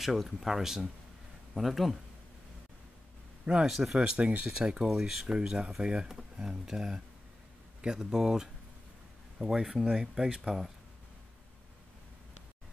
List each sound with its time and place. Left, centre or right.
0.0 s speech: centre
3.6 s speech: centre
4.2 s speech: right
4.5 s speech: centre